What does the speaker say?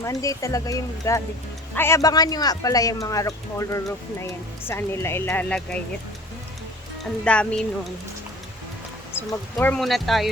Monday talaga yung gabi. Ay, abangan nyo nga pala yung mga color roof na yan. Saan nila ilalagay yun. Ang dami nun. So, mag-tour muna tayo.